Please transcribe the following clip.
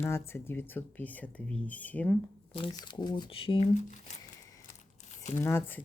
17958 блискучі. 17.